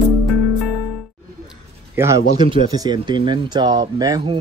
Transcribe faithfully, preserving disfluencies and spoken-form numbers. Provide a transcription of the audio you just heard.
Yeah, hi, welcome to F S C Entertainment. Uh, मैं हूँ।